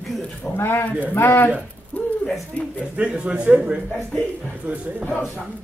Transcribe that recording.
Good for. Man, man. Yeah. Ooh, that's deep. That's deep. That's what it said, Ray. That's deep. That's what it said. Hello, something.